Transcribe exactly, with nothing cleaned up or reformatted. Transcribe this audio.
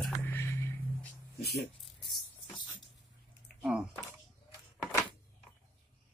Oh.